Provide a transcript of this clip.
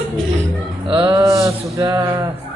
Sudah.